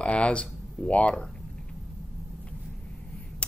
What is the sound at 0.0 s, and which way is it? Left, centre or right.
Speech, left.